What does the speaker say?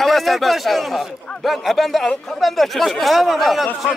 Hava serbest. Ben de şoförüm. Tamam.